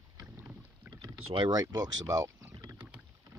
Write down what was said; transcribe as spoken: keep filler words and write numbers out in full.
So I write books about